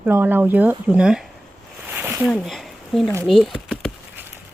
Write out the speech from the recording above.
รอเราเยอะอยู่นะ เพื่อนนี่ดอกนี้